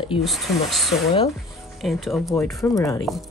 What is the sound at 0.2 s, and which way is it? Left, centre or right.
Speech, centre.